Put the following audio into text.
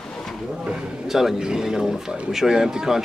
I'm telling you, he ain't gonna want to fight. We'll show you an empty contract.